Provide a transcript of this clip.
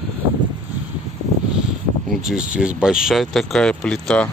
Вот здесь есть большая такая плита.